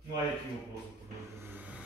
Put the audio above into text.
Ну, а які вопросы по доповіді?